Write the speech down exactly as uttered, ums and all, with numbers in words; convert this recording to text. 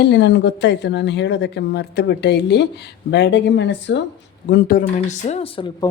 ಇಲ್ಲಿ ನನಗೆ ಗೊತ್ತಾಯಿತು, ನಾನು ಹೇಳೋದಕ್ಕೆ ಮರ್ತು ಬಿಟ್ಟೆ. ಇಲ್ಲಿ ಬ್ಯಾಡಗಿ ಮೆಣಸು, ಗುಂಟೂರು ಮೆಣಸು ಸ್ವಲ್ಪ.